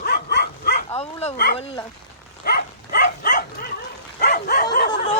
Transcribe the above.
அவ்வளவு வெள்ளம்.